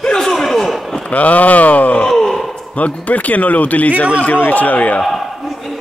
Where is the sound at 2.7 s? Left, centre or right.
Left.